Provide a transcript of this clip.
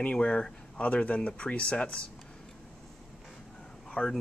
Anywhere other than the presets. Hard.